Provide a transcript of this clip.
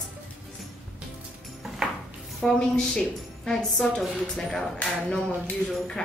Forming shape. Now it sort of looks like a normal usual.